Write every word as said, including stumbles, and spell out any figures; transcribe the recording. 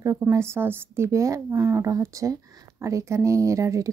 রকমের সস দিবে ওরা হচ্ছে। আর এখানে এরা রেডি।